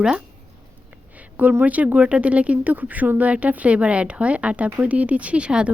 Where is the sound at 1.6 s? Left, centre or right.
Right.